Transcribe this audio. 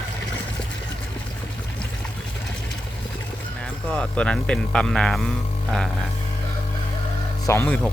น้ำก็ตัวนั้นเป็นปั๊มน้ำ26,000